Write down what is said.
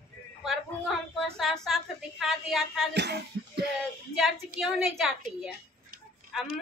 प्रभु हमको साफ साफ दिखा दिया था जो चर्च क्यों नहीं जाती है। अब।